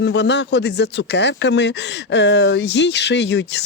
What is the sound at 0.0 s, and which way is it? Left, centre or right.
Speech, left.